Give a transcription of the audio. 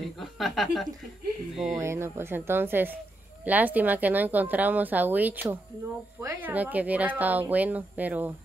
Bueno, pues entonces, lástima que no encontramos a Huicho. No, pues, sino que hubiera estado bueno, pero.